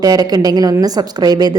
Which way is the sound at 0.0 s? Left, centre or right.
Right.